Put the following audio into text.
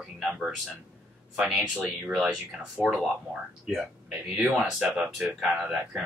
Numbers, and financially you realize you can afford a lot more. Yeah. Maybe you do want to step up to kind of that cream.